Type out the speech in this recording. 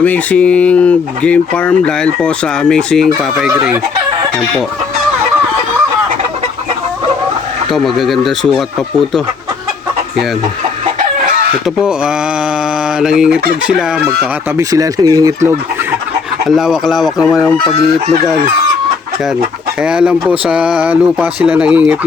Amazing Game Farm dahil po sa Amazing Papay Gray. Yan po. Ito, magaganda sukat pa po to. Yan. Ito po, nangingitlog sila. Magkakatabi sila nangingitlog. Ang lawak-lawak naman ang pag-iitlogan. Yan. Kaya lang po sa lupa sila nangingitlog.